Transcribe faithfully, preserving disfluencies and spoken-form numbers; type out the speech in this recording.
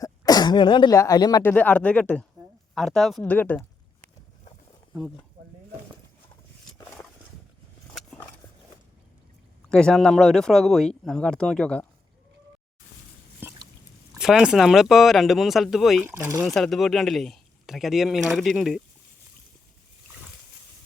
വീണ് കണ്ടില്ല. അതിൽ മറ്റേത് അടുത്തത് കെട്ട്, അടുത്ത ഇത് കെട്ട് നമുക്ക്. ഗൈസ്, നമ്മളൊരു ഫ്രോഗ് പോയി. നമുക്ക് അടുത്ത് നോക്കി നോക്കാം. ഫ്രണ്ട്സ്, നമ്മളിപ്പോൾ രണ്ട് മൂന്ന് സ്ഥലത്ത് പോയി. രണ്ട് മൂന്ന് സ്ഥലത്ത് പോയിട്ട് കണ്ടില്ലേ, ഇത്രയ്ക്കധികം മീനുകളെ കിട്ടിയിട്ടുണ്ട്.